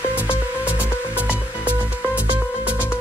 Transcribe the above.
(no speech)